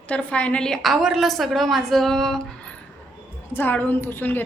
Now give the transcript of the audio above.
तर फायनली आवरलं सगळं माझं, झाडून पुसून घेतलं.